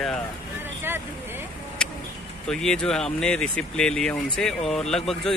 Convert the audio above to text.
तो ये जो है हमने रिसिप्ट ले लिए उनसे, और लगभग जो